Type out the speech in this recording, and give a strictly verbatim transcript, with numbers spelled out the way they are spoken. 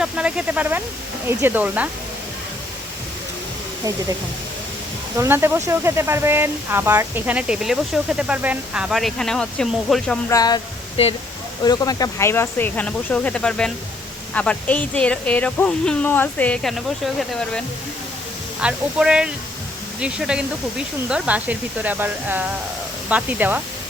আপনারা খেতে পারবেন। এই যে দোলনা, এই যে দেখুন, দোলনাতে বসেও খেতে পারবেন, আবার এখানে টেবিলে বসেও খেতে পারবেন, আবার এখানে হচ্ছে মুঘল সম্রাটের ওইরকম একটা ভাইব আছে, এখানে বসেও খেতে পারবেন। আবার এই যে এরকমও আছে, এখানে বসেও খেতে পারবেন। আর উপরের দৃশ্যটা কিন্তু খুবই সুন্দর, বাঁশের ভিতরে আবার বাতি দেওয়া।